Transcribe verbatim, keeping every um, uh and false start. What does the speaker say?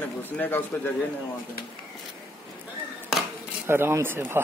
घुसने का उसको जगह नहीं वहाँ पे। आराम से।